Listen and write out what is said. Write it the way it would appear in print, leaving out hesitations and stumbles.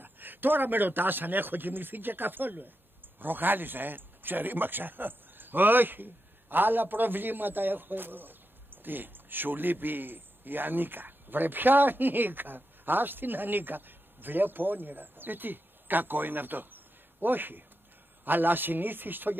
Τώρα με ρωτάς αν έχω κοιμηθεί και καθόλου. Ροχάλισα, σε ρήμαξα. Όχι, άλλα προβλήματα έχω εγώ. Τι, σου λείπει η Ανίκα; Βρε ποια Ανίκα, ας την Ανίκα, βλέπω όνειρα. Τι, κακό είναι αυτό; Όχι, αλλά ασυνήθιστο.